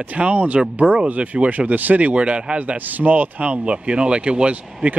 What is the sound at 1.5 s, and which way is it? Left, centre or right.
Speech, right.